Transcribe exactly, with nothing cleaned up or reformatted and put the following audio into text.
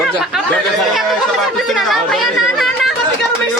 আপনার কাছ থেকে এত কথা ছাড়তেছি না, না ভাইয়া, না না না।